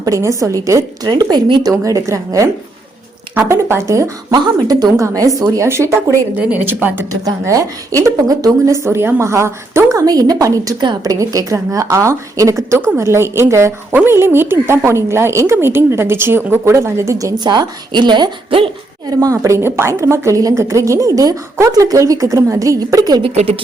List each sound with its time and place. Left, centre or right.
0.0 s a woman's voice: right
1.7 s a woman's voice: right
3.5 s a woman's voice: right
4.3 s a woman's voice: right
6.3 s a woman's voice: right
7.4 s a woman's voice: right
10.8 s speech: right
11.1 s a woman's voice: right
16.7 s a woman's voice: right
17.3 s speech: right
19.2 s a woman's voice: right